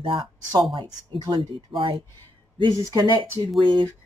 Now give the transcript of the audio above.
that, soulmates included, right? This is connected with